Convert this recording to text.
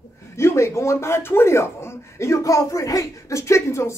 You may go and buy 20 of them, and you'll call a friend, hey, this chicken's on